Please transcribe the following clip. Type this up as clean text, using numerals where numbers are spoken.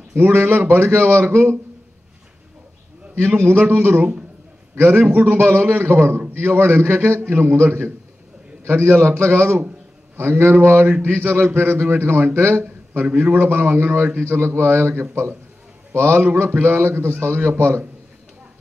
3 ఏళ్ళకు బడికే వరకు వీళ్ళు ముందటుందరు, గరీబ్ కుటుంబాల వాళ్ళు వెనకబడదురు. ఇక వాడు వెనకకే, వీళ్ళు ముందటికే. కానీ ఇవాళ అట్లా కాదు. అంగన్వాడీ టీచర్ల పేరు ఎందుకు పెట్టినామంటే, మరి మీరు కూడా మనం అంగన్వాడీ టీచర్లకు ఆయాలకు చెప్పాలి, వాళ్ళు కూడా పిల్లలకి ఇంత చదువు చెప్పాలి.